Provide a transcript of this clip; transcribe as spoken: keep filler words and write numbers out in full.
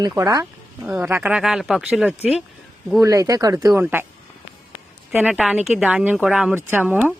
కూడా రకరకాల పక్షులు వచ్చి గూళ్ళు అయితే కడుతూ ఉంటాయి. తినటానికి ధాన్యం కూడా అమర్చాము.